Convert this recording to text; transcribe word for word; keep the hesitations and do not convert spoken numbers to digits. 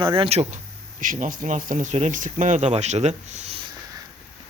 Arayan çok. İşin aslını aslını söyleyeyim, sıkmaya da başladı.